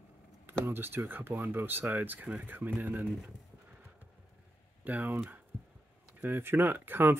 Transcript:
And I'll just do a couple on both sides, kind of coming in and down. Okay, if you're not confident